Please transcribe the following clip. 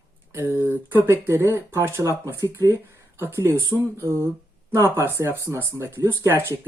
Köpeklere parçalatma fikri Akhilleus'un, ne yaparsa yapsın aslında Akhilleus gerçekleşiyor.